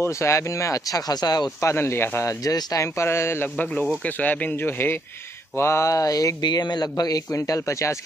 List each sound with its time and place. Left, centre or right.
0.0 s speech: left
1.7 s speech: left
2.4 s speech: left
4.0 s speech: left
5.6 s a sound: left
7.0 s a man's voice: left
7.3 s speech: left